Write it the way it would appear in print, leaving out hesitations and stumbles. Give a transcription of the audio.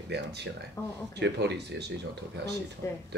量起来。哦，OK。其实 Polis 也是一种投票系统。对。